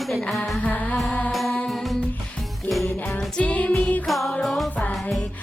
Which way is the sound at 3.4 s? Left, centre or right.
Left.